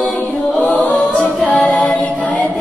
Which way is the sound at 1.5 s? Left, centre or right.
Left.